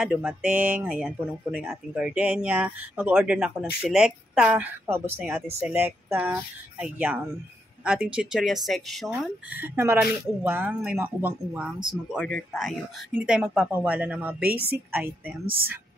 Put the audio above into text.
Dumating. Ayan, punong-puno yung ating gardenia. Mag-order na ako ng Selecta. Paubos na yung ating Selecta. Ayan. Ating chicheria section na maraming uwang. May mga uwang-uwang. So, mag-order tayo. Hindi tayo magpapawala ng mga basic items.